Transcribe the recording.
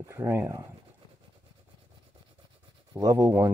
Crayon. Level 1.